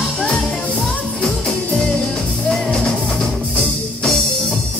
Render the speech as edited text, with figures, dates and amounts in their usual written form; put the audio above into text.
That wants to be left.